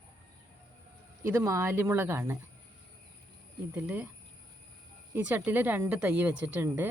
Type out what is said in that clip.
ഇത് മാലിമുളകാണ്. ഇതിൽ ഈ ചട്ടിയിൽ 2 തൈ വെച്ചിട്ടുണ്ട്.